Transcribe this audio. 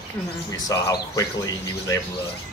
We saw how quickly he was able to